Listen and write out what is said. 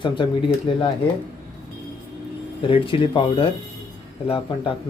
चमचा मीठ घेतलेला आहे. Red chilli powder त्याला आपण टाकणार.